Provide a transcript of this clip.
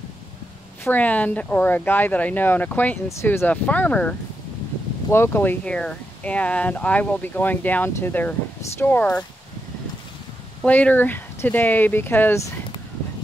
friend, or a guy that I know, an acquaintance who's a farmer locally here, and I will be going down to their store later today because